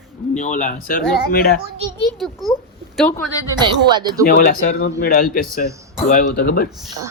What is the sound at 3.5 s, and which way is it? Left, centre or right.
Speech, centre.